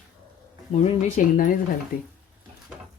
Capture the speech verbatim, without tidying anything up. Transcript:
म्हणून मी शेंगदाणेच घालते.